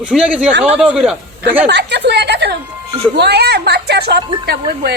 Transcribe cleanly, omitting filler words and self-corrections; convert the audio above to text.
শুয়ে গেছি খাওয়া দাওয়া কইরা। দেখেন। বাচ্চা শুয়ে গেছে, বয়া বাচ্চা সব উঠটা বই বয়ে।